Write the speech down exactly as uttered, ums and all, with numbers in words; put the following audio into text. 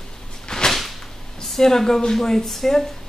Серо-голубой цвет.